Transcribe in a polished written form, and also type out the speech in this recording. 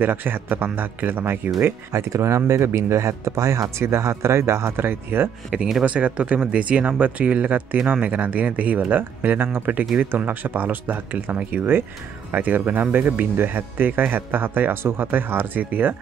2,75,000ක් කියලා තමයි කිව්වේ. අයිතිකරුවා නම්බර් එක 075 714 14 30. ඉතින් ඊට පස්සේ ගත්තොත් එහෙම 200 නම්බර් 3 වීල් එකක් තියෙනවා. මේක නම් තියෙන්නේ දෙහිවල. මිල නම් අපිට කිව්වේ 3,15,000ක් කියලා තමයි කිව්වේ. අයිතිකරුගේ නම්බර් එක 071 77 87 430.